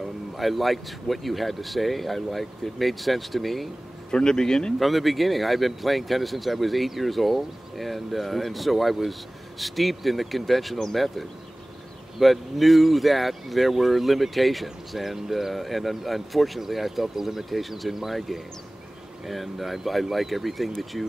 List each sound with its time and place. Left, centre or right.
0.4 s speech: centre
4.1 s speech: left
4.7 s speech: centre